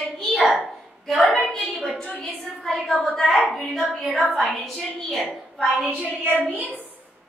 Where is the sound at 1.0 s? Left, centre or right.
Centre.